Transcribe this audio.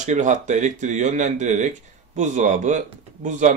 Bir hatta elektriği yönlendirerek buzdolabı buzdan.